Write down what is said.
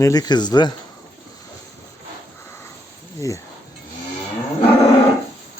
Neli kızlı. İyi.